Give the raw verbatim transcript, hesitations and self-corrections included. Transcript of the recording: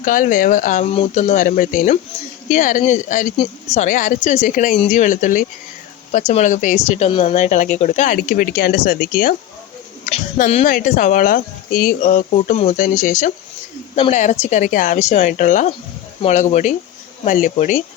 മുക്കാൽ വേവ് മൂത്തൊന്ന് വരുമ്പോഴത്തേനും ഈ അരഞ്ഞ് അരിഞ്ഞ് സോറി അരച്ച് വെച്ചേക്കണ ഇഞ്ചി, വെളുത്തുള്ളി, പച്ചമുളക് പേസ്റ്റ് ഇട്ടൊന്ന് നന്നായിട്ട് ഇളക്കി കൊടുക്കുക. അടുക്കി പിടിക്കാണ്ട് ശ്രദ്ധിക്കുക. നന്നായിട്ട് സവാള ഈ കൂട്ട് മൂത്തതിന് ശേഷം നമ്മുടെ ഇറച്ചിക്കറിക്ക് ആവശ്യമായിട്ടുള്ള മുളക് പൊടി, മല്ലിപ്പൊടി.